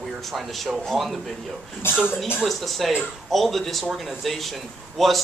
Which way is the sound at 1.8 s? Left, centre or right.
Left.